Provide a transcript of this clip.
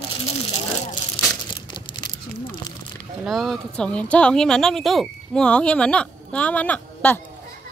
Hello, tôi chồng em cho ông mà nó mi tu, mua ông mà nó, nó mà nó, bà.